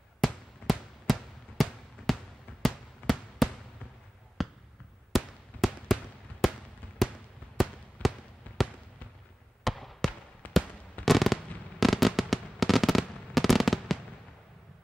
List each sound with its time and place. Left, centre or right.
0.2 s fireworks: centre
2.1 s a sound: centre
2.6 s fireworks: centre
4.4 s basketball bounce: centre
5.1 s fireworks: centre
7.6 s fireworks: centre
8.0 s fireworks: left
9.7 s basketball bounce: centre
10.4 s fireworks: left
11.1 s fireworks: centre